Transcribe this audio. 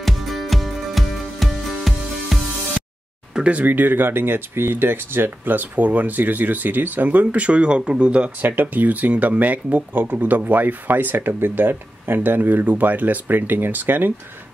Today's video regarding HP DeskJet Plus 4100 series. I'm going to show you how to do the setup using the MacBook, how to do the Wi-Fi setup with that, and then we will do wireless printing and scanning.